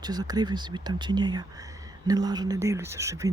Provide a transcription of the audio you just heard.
Чи закрив він собі там, чи ні, я не лажу, не дивлюся, щоб він.